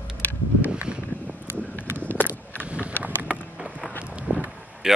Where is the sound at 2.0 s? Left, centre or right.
Left.